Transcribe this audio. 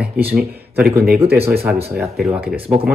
一緒に取り組んでいくという、そういうサービスをやってるわけです。僕も。